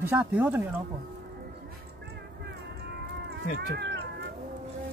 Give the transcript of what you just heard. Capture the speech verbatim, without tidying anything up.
Disade ngoten ya napa?